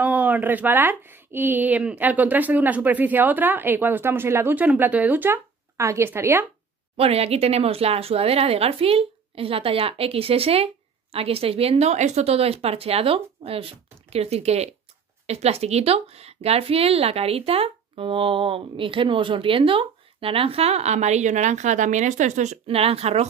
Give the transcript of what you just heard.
No resbalar y al contraste de una superficie a otra, cuando estamos en la ducha, en un plato de ducha, aquí estaría. Bueno, y aquí tenemos la sudadera de Garfield, es la talla XS, aquí estáis viendo, esto todo es parcheado, quiero decir que es plastiquito. Garfield, la carita, como ingenuo sonriendo, naranja, amarillo, naranja también esto es naranja rojo.